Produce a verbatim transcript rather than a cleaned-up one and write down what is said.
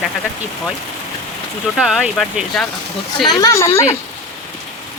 দেখা যাক কি হয়। পুজোটা এবার যে যা হচ্ছে। মাম্মা, মাম্মা।